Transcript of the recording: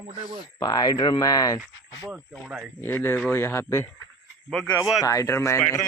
Spiderman. बघ केवढा आहे. ये देखो, यहाँ पे. बघ बघ. स्पाइडरमैन है.